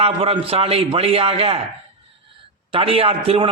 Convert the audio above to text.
தாராபுரம் சாலை வழியாக தனியார் திருமண.